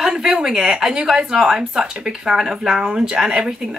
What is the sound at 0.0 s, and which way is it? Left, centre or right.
A woman's voice, centre.